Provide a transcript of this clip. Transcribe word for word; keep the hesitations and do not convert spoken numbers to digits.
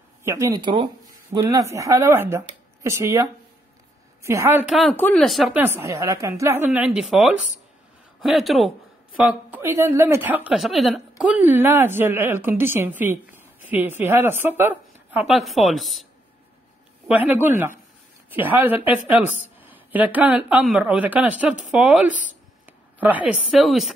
يعطيني true؟ قلنا في حالة واحدة، إيش هي؟ في حال كان كل الشرطين صحيحة. لكن تلاحظ ان عندي false، هنا true، فإذا لم يتحقق الشرط. إذا كل ناتج ال condition في في في هذا السطر أعطاك false. وإحنا قلنا في حالة ال if else إذا كان الأمر أو إذا كان الشرط false راح يسوي.